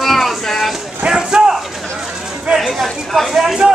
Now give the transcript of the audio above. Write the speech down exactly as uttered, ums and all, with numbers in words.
Hands up! Keep those hands up!